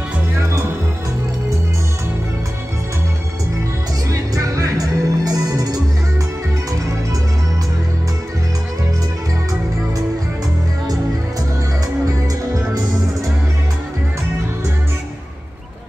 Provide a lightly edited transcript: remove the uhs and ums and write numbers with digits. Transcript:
Te amo. Sweet Caroline.